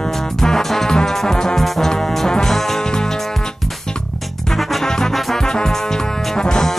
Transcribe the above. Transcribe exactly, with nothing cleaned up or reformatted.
(no speech)